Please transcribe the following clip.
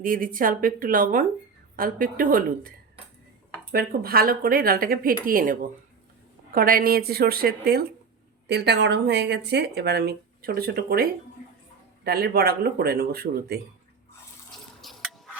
দিয়ে দিচ্ছি অল্প একটু লবণ, অল্প একটু হলুদ। এবার খুব ভালো করে ডালটাকে ফেটিয়ে নেব। কড়াই নিয়েছি সর্ষের তেল, তেলটা গরম হয়ে গেছে। এবার আমি ছোট ছোট করে ডালের বড়াগুলো করে নেব শুরুতে।